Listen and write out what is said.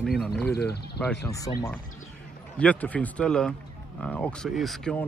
Innan. Nu är det verkligen sommar. Jättefint ställe, också i Skåne.